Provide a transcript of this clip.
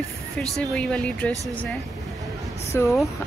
फिर से वही वाली ड्रेसेस हैं। सो।